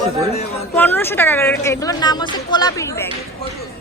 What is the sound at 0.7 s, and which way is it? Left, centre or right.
Speech, centre.